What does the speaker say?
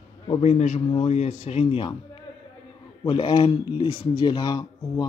وبين جمهورية غينيا، والآن الاسم ديالها هو.